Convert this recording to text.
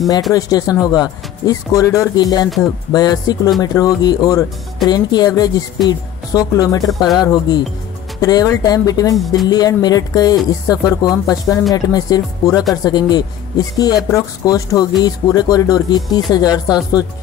Metro station होगा। इस corridor की लेंथ 82 किलोमीटर होगी और ट्रेन की average speed 100 kilometre per hour होगी। Travel time between Delhi and Meerut के इस सफ़र को हम 55 मिनट में सिर्फ पूरा कर सकेंगे। इसकी अप्रोक्स कॉस्ट होगी इस पूरे कॉरिडोर की 30,700।